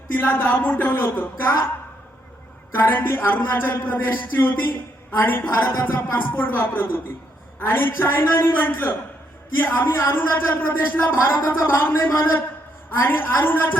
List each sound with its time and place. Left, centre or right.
0.1 s speech: centre
2.7 s speech: left